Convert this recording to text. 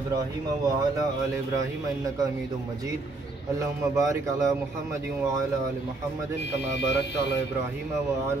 इब्राहीम व अला आलि इब्राहीम इन्नका हमीदुम मजीद। अल्लाहुम्मा बारिक अला मुहम्मदिन व अला आलि मुहम्मदिन कमा बारकत अला इब्राहीम व अला।